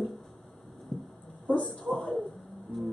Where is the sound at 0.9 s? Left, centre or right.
Centre.